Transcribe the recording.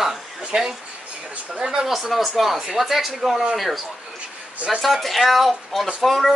Okay? So everybody wants to know what's going on. See, what's actually going on here is I talked to Al on the phone.